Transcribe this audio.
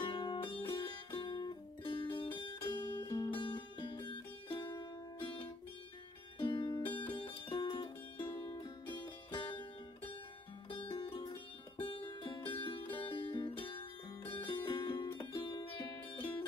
(no speech)